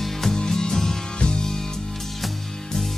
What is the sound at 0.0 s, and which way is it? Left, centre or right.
Music, centre.